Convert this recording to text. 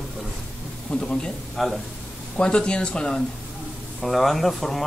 ¿Junto con quién? Alan. ¿Cuánto tienes con la banda? Con la banda.